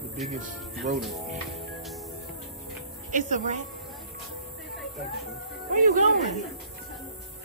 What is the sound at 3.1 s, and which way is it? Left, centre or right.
Speech, right.